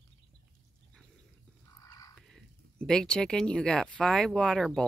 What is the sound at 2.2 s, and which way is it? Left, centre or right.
Speech, centre.